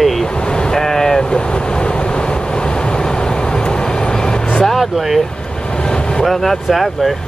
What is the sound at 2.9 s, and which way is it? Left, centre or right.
Vehicle, left.